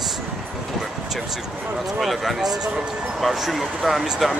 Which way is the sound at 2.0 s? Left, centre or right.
Centre.